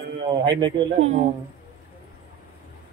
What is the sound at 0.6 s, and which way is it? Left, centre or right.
Speech, right.